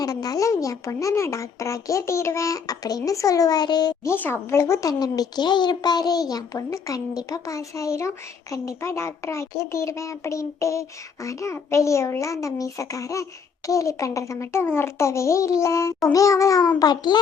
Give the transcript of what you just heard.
நடந்தாலும் என் பொண்ணை நான் டாக்டராக்கியே தீருவேன் அப்படின்னு சொல்லுவாரு. கணேஷ் அவ்வளவு தன்னம்பிக்கையா இருப்பாரு. என் பொண்ணு கண்டிப்பா பாஸ் ஆயிரும், கண்டிப்பா டாக்டர் ஆக்கியே தீருவேன் அப்படின்ட்டு. ஆனா வெளியே உள்ள அந்த மீசக்காரன் கேலி பண்றதை மட்டும் நிறுத்தவே இல்லை. எப்பவுமே அவன் அவன் பாட்டில்.